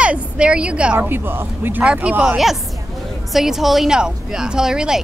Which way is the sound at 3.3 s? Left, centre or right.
Centre.